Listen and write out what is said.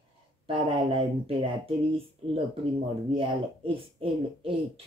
Para la emperatriz lo primordial es el hecho.